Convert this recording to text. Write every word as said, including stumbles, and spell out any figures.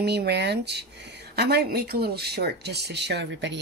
Ranch. I might make a little short just to show everybody.